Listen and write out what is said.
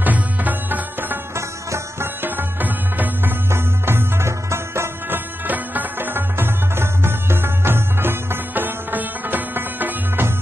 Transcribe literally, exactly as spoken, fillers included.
(no speech)